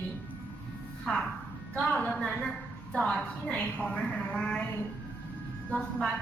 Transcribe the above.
ค่ะ ก็รถนั้นน่ะจอดที่ไหนของมหาลัย รถบัส